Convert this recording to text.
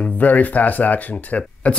Very fast action tip. That's